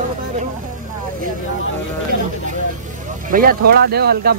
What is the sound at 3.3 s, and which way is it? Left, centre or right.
Speech, right.